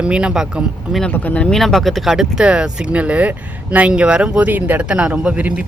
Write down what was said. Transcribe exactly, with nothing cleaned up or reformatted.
மீனம்பாக்கம், மீனம்பாக்கம் தானே, மீனம்பாக்கத்துக்கு அடுத்த சிக்னலு. நான் இங்கே வரும்போது இந்த இடத்த நான் ரொம்ப விரும்பி.